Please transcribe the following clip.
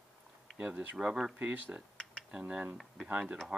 You have this rubber piece that, and then behind it a hard.